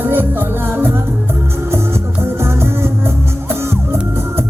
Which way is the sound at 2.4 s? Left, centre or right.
Right.